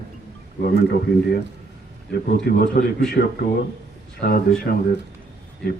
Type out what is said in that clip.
Government of India যে প্রতি বছর 21শে অক্টোবর সারা দেশে আমাদের এই।